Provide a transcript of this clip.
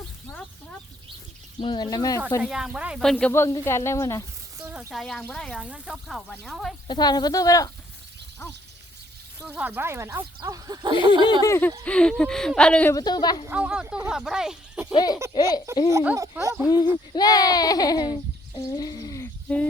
ครับครับ มือนะแม่เพิ่น ถอดสายยางบ่ได้ เพิ่นกระเบื้องคือกันแล้วมื้อน่ะ ตู้ถอดสายยางบ่ได้อะเงินชอบเข่าบัดนี้เอาเฮ้ย ไปถอดให้ประตูไปแล้ว ตู้ถอดบ่ได้บัดเอ้าเอ้า ไปเลยประตูไป เอาเอาตู้ถอดบ่ได้ เฮ้ยเฮ้ยแม่